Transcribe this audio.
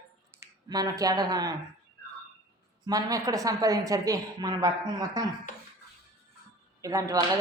మనకి మనం ఎక్కడ సంపాదించేది? మన బతుకు మొత్తం ఇలాంటి వాళ్ళ.